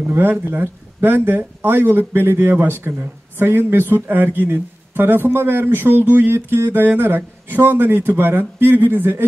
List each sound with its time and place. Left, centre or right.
0.1 s speech: right